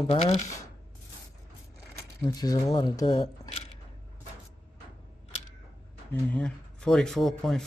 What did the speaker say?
Which is a lot of dirt in here. 44.5.